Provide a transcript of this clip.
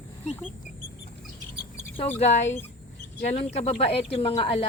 So guys, ganun kababait yung mga alaga.